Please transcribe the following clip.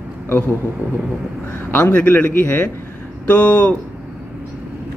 ओहो हो, आम घर की लड़की है तो।